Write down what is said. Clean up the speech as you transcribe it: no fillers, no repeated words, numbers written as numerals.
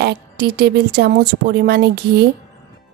1 table চামচ পরিমাণে ঘি।